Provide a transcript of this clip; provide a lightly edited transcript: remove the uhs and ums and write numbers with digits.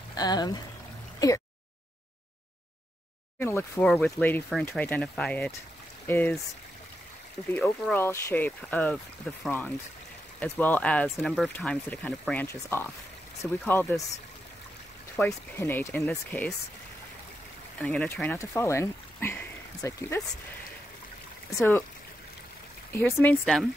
Here. What we're going to look for with Ladyfern to identify it is the overall shape of the frond, as well as the number of times that it kind of branches off. So we call this twice pinnate in this case. And I'm going to try not to fall in as I do this. So here's the main stem.